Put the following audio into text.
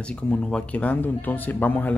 Así como nos va quedando. Entonces vamos a